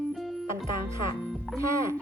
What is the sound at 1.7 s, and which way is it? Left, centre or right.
Speech, right.